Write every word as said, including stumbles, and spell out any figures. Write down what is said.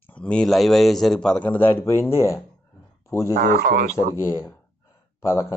మీ live అయ్యేసరికి పదకొండు దాటిపోయింది, పూజ చేసుకునేసరికి పదకొండు.